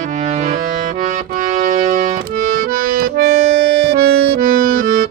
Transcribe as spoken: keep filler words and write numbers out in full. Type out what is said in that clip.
(no speech)